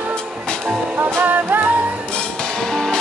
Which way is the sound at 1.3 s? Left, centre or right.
Right.